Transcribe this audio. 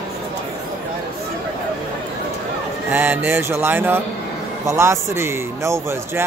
And there's your lineup. Velocity, Novas,